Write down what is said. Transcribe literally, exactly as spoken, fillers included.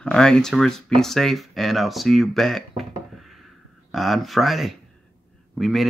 All right, YouTubers, be safe, and I'll see you back on Friday. We made it.